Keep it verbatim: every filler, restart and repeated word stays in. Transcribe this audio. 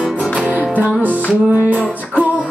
Танцуют.